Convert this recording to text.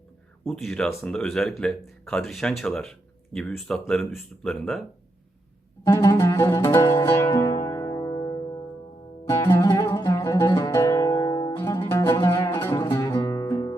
Ud icrasında özellikle Kadri Şençalar gibi üstadların üsluplarında.